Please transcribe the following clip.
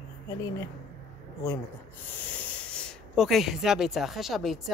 אבל הנה, רואים אותה. אוקיי, זה הביצה. אחרי שהביצה